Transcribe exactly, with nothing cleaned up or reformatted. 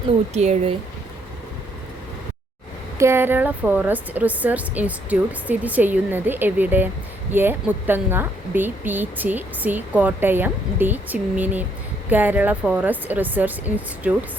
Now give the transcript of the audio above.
നൂറ്റിയേഴ്. Kerala forest research institute സ്ഥിതി ചെയ്യുന്നത് എവിടെ? A Muthanga, B Peechi, C Kottayam, D Chimmini. Kerala forest research institute.